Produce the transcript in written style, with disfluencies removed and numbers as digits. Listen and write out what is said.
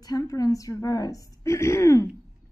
Temperance reversed.